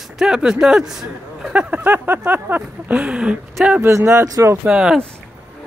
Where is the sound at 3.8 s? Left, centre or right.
Right.